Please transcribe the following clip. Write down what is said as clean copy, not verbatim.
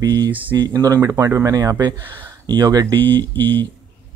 B C, इन दोनों के mid point पे मैंने यहाँ पे ये हो गया D E।